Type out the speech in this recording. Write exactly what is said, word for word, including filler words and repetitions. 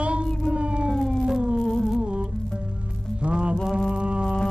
Oldu sabah.